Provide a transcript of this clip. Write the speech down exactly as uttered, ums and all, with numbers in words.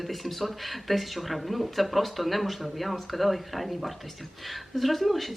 сімсот тисяч гривень. Ну, це просто неможливо. Я вам сказала їх реальній вартості. Зрозуміло, що